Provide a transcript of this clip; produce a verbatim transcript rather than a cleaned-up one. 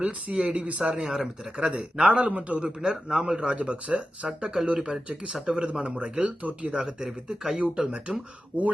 CID விசாரணை ஆரம்பித்திருக்கிறது. நாடாளுமன்ற உறுப்பினர் நாமல் ராஜபக்ச சட்ட கல்லூரி பரீட்சைக்கு சட்டவிரோதமான முறையில் தோற்றியதாக தெரிவித்து கையூட்டல் மற்றும் ஊழல்.